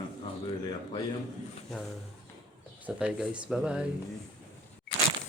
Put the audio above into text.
Ah, böyle yapayım. Yan. Tapos na tayo, guys. Bye-bye.